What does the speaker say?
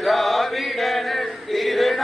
திராவிடர்.